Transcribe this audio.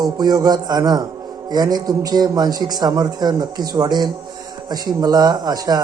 उपयोगात आणा. याने तुमचे मानसिक सामर्थ्य नक्कीच वाढेल अशी मला आशा.